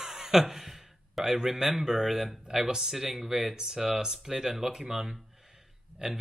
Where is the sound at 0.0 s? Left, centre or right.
Centre.